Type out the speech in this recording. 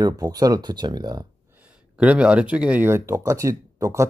복사를 터치합니다. 그러면 아래쪽에 이거 똑같이.